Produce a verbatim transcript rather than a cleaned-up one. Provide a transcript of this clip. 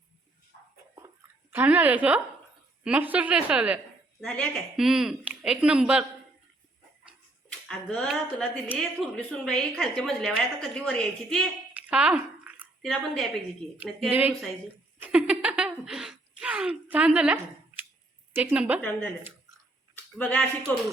छान झालं सर, मस्त टेस्ट आले. झाली आहे काय? हम्म, एक नंबर. अगं, तुला दिली थुरली सुनबाई खालच्या मजल्यावर, आता कधी वर यायची ती? हा. तिला पण द्याय पाहिजे की, नाही ती दिवे. रुसायची. छान झालं, एक नंबर. छान झालं बघा, अशी करून.